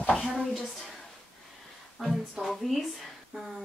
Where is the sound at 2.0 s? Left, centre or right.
Centre.